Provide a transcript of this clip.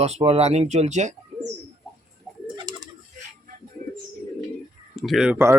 10 পর রানিং চলছে। ঠিক আছে।